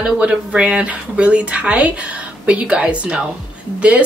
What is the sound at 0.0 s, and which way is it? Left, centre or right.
Speech, centre.